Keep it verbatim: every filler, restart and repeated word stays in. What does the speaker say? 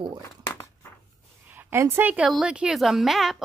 And take a look, here's a map.